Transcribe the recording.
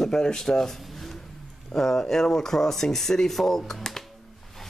The better stuff. Animal Crossing City Folk.